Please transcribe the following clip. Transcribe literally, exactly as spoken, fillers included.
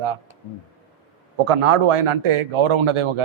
ఒకనాడు ఆయన అంటే గౌరవం ఉన్నదేమో.